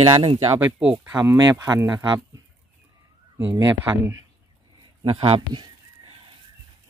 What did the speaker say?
ร้านหนึ่งจะเอาไปปลูกทำแม่พันธุ์นะครับ นี่แม่พันธุ์ นะครับ